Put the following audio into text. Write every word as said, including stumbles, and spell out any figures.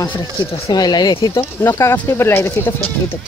Más fresquito, encima del airecito. No es que haga frío, pero el airecito fresquito.